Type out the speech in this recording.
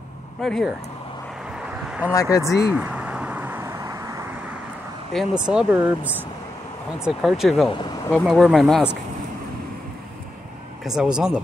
Right here on L'Acadie, in the suburbs, Ahuntsic-Cartierville. Why am I wearing my mask? Because I was on the